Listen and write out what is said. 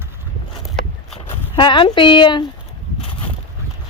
Hi, Auntie.